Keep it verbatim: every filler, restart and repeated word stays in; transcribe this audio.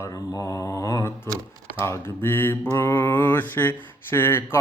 মতো থাকবি বসে সে।